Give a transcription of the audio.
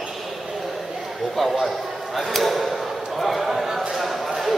无够我。